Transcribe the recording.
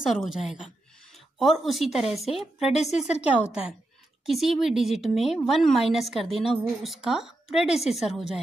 हो जाएगा। और उसी तरह से प्रेडेसेसर क्या होता है, किसी भी डिजिट में 1 माइनस कर देना, वो उसका प्रेडेसेसर हो जाएगा।